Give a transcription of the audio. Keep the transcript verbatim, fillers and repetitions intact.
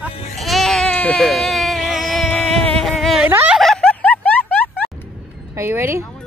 Hey! Are you ready?